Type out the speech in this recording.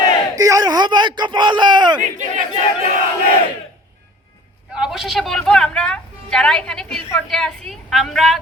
কি আর হবে কপালে? অবশেষে বলবো, আমরা যারা এখানে ফিল্ড পর্যায়ে আছি, আমরা।